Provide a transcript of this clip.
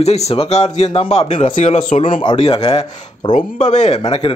விஜய் சிவகார்த்திகேயன் தான்பா அப்படின்னு ரசிகர்களாக சொல்லணும் அப்படியாக ரொம்பவே மெனக்கெட்டு.